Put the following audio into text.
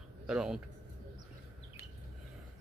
Around.